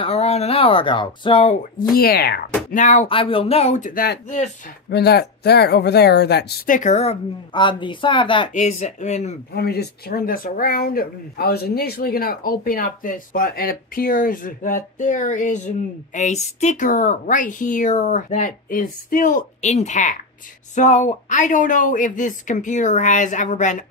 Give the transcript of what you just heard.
Around an hour ago. So, yeah. Now, I will note that this, that over there, that sticker on the side of that is, let me just turn this around. I was initially gonna open up this, but it appears that there is a sticker right here that is still intact. So, I don't know if this computer has ever been